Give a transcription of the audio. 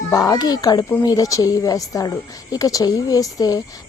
బాగి కడుపు మీద చెయ్యి వేస్తాడు. ఇక చెయ్యి వేస్తే.